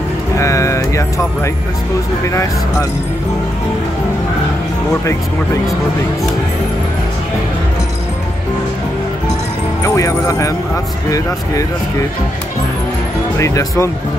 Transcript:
Yeah, top right, I suppose, would be nice. And more pigs, more pigs, more pigs. Oh yeah, we got him. That's good, that's good, that's good. We need this one.